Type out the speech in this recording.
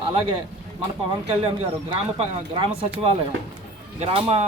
అలాగే మన పవన్ కళ్యాణ్ గారు గ్రామ సచివాలయం, గ్రామ